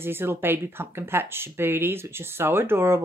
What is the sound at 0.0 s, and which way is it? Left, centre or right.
Speech, right.